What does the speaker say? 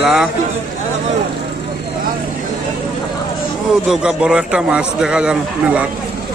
ও দেখউক্কা, বড় একটা মাছ দেখা যার মেলাত।